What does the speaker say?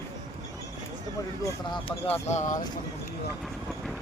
ఇల్లు వస్తున్నా పని అట్లా.